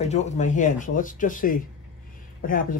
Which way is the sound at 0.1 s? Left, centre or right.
Centre.